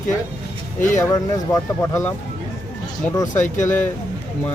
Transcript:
এই অ্যাওয়ারনেস বার্তা পাঠালাম। মোটর সাইকেলে।